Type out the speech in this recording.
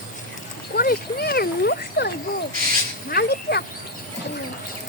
করিস নে, নষ্ট হইব মালিকরা।